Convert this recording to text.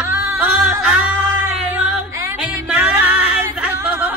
All I want in my eyes.